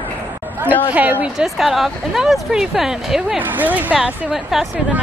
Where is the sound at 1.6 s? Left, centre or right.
Centre.